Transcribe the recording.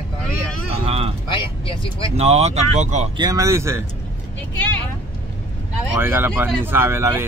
Todavía. Ajá. Vaya, y así fue. No, tampoco. ¿Quién me dice? ¿Y qué? Oiga, pues ni sabe la vida.